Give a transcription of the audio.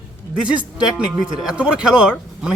This is technique ভিতরে এত বড় খেলোয়াড় মানে।